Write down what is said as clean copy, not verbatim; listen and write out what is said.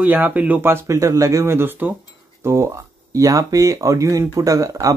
यहाँ पे लो pass filter लगे हुए हैं दोस्तों। तो यहाँ पे ऑडियो इनपुट अगर आप